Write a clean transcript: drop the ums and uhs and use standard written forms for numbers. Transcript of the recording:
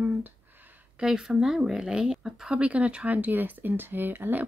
And go from there really. I'm probably going to try and do this into a little